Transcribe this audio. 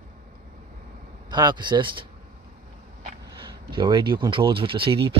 Park assist, your radio controls with your CD